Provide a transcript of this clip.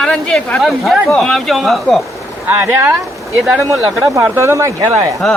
નારણજી, એક વાત કહું. આમ આવજો, આમ આવો. અરે આ એ દાડે હું લકડા ફાડતો હતો, મારા ઘેર આયા. હા.